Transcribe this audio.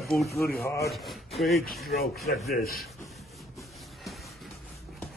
Boots really hard, big strokes like this.